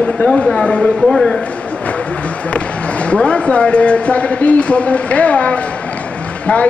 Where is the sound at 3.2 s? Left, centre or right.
Left.